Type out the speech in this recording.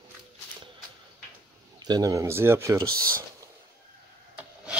Denememizi yapıyoruz.